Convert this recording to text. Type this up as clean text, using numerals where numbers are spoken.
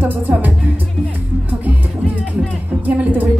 På trummen. Okej. Ge mig lite.